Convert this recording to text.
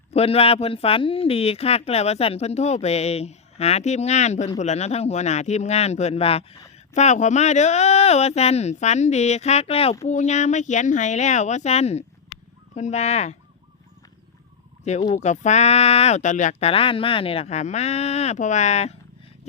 เพิ่นว่าเพิ่นฝันดีคักแล้วว่าสั่นเพิ่นโทรไปหาทีมงานเพิ่นพุ่นละเนาะทั้งหัวหน้าทีมงานเพิ่นว่าฟ้าวเข้ามาเด้อว่าสั่นฝันดีคักแล้วปู่ย่ามาเขียนให้แล้วว่าสั่น เพิ่นว่า เจอูกับฟ้าวตะเหลือกตะล้านมานี่แหละค่ะมาเพราะว่า